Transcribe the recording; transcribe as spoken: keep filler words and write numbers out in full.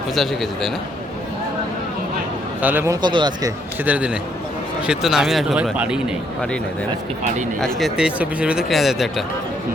পঁচাশি কেজি, তাই না? তাহলে মন কত আজকে শীতের দিনে? শীত তো নামিয়ে আসলো প্রায়। পারি নেই। পারি নাই, তাই না? আজকে পারি নেই। আজকে তেইশ চব্বিশের ভিতরে কেনা যেত একটা।